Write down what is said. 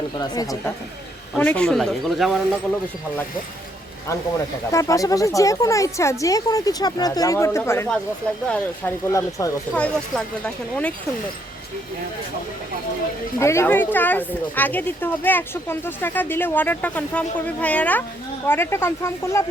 করা আছে হালকা, অনেক সুন্দর লাগে। এগুলো জামা রান্না করলেও বেশি ভালো লাগবে, আনকমন একটা কাপড়। তার পাশাপাশি যে কোনো ইচ্ছা, যে কোনো কিছু আপনারা তৈরি করতে পারেন। 5 গজ লাগবে, আর শাড়ি করলে আপনি 6 গজ। 6 গজ লাগবে। দেখেন অনেক সুন্দর। ডেলিভারি চার্জ আগে দিতে হবে 150 টাকা দিলে অর্ডারটা কনফার্ম করবে ভাইয়ারা। অর্ডারটা কনফার্ম করলে।